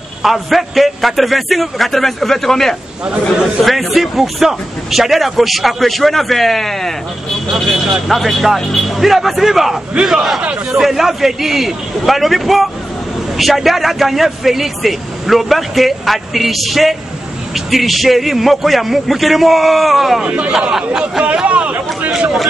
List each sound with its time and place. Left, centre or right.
0.2 s a man's voice: centre
3.6 s a man's voice: centre
20.2 s a man's voice: right
21.5 s chatter: right